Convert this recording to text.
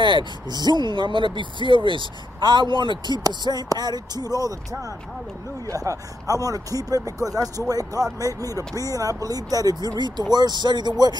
Zoom, I'm going to be furious. I want to keep the same attitude all the time. Hallelujah. I want to keep it because that's the way God made me to be. And I believe that if you read the word, study the word,